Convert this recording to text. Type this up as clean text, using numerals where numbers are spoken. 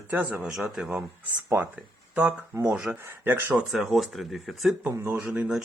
Заважати вам спати? Так, може, якщо це гострий дефіцит, помножений на